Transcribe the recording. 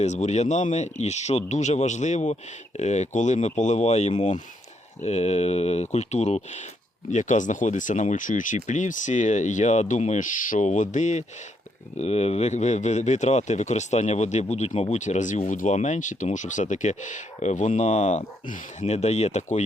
З бур'янами. І що дуже важливо, коли ми поливаємо культуру, яка знаходиться на мульчуючій плівці, я думаю, що витрати використання води будуть, мабуть, разів у два менші, тому що все-таки вона не дає такої.